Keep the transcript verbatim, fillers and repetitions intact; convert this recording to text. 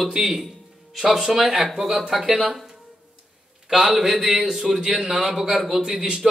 গতি সবসময় এক প্রকার থাকে না, কালভেদে সূর্যের নানা প্রকার গতি দৃষ্ট।